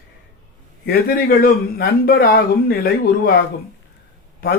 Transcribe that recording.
எதிரிகளும் நண்பராகும் நிலை உருவாகும்.